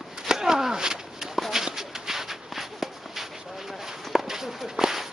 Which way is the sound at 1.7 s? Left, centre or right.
Centre.